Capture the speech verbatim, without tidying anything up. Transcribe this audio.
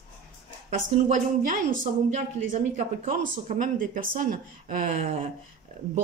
Parce que nous voyons bien et nous savons bien que les amis Capricornes sont quand même des personnes euh, bonnes.